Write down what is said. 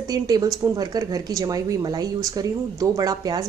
3 tablespoon भरकर घर की जमाई हुई मलाई यूज़ करी हूँ। 2 बड़ा प्याज।